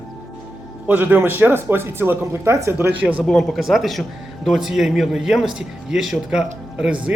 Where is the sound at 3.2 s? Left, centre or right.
Centre.